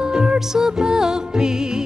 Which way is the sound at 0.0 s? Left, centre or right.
Right.